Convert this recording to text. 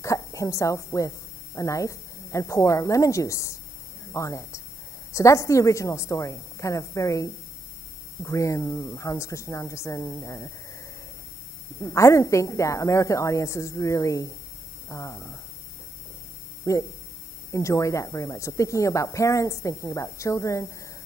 Cut himself with a knife and pour lemon juice on it. So that's the original story, kind of very grim, Hans Christian Andersen. I didn't think that American audiences really enjoy that very much. So thinking about parents, thinking about children.